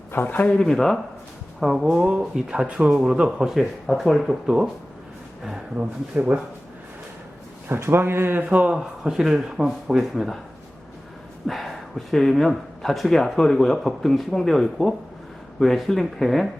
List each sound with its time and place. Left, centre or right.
0.1 s speech: left
0.3 s speech: centre
0.7 s speech: centre
2.0 s speech: centre
4.4 s speech: centre
5.7 s speech: right
7.7 s speech: right
8.7 s speech: centre
11.4 s speech: centre